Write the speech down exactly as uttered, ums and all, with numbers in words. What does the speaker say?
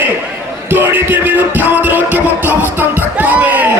দুর্নীতির বিরুদ্ধে আমাদের ঐক্যবদ্ধ অবস্থান থাকতে হবে।